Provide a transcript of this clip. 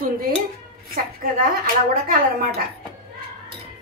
ఉంది చక్కగా అలా ఉడకాలన్నమాట.